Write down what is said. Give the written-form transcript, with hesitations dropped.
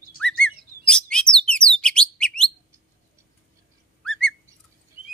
(no speech)